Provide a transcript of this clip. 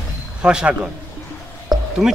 হ সাগর, তুমি।